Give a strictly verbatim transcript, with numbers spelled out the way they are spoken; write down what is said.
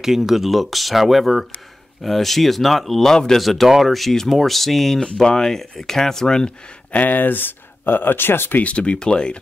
Good looks. However, uh, she is not loved as a daughter. She's more seen by Catherine as a, a chess piece to be played.